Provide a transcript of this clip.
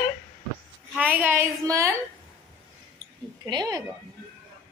Hi guys मन इकडे बघ.